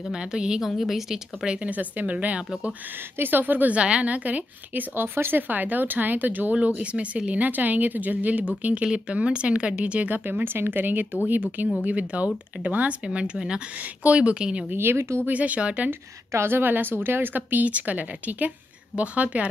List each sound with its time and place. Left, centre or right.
0.1 s a woman's voice: centre
3.2 s a woman's voice: right; by 14.7 s centre
14.7 s a woman's voice: right
15.2 s a woman's voice: right
16.3 s a woman's voice: right